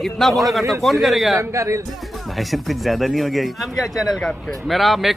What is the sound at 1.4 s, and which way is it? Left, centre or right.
Speech, right.